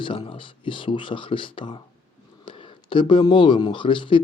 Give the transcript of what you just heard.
За нас Ісуса Христа. Тебе молимо, Хрестителю.